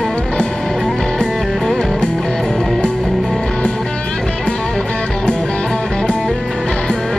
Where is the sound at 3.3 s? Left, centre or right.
Left.